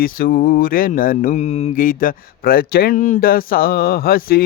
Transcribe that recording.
ಸೂರ್ಯನ ನುಂಗಿದ ಪ್ರಚಂಡ ಸಾಹಸಿ.